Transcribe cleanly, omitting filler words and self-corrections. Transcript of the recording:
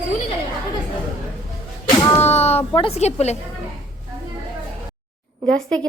ಪೊಡಸಿಗೆ ಪುಲೆ. ಜಾಸ್ತಿಯಾಗಿ.